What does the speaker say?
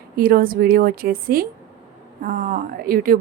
ఈరోజు వీడియో వచ్చేసి యూట్యూబ్.